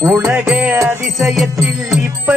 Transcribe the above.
உலக அதிசயத்தில்.